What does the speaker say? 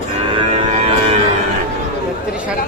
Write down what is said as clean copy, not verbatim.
33,000।